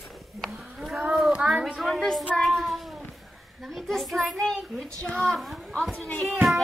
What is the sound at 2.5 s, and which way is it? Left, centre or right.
Cat, centre.